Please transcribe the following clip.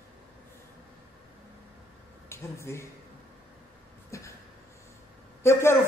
Quero ver. Eu quero